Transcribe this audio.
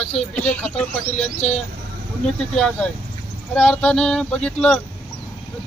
असे विजय खताळ पाटील यांचे पुण्यतिथी आज आहे. खऱ्या अर्थाने बघितलं तर.